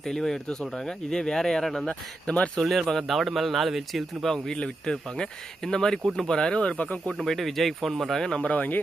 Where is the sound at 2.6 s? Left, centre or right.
Centre.